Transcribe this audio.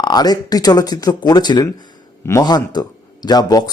আরেকটি চলচ্চিত্র করেছিলেন মহান্ত, যা বক্স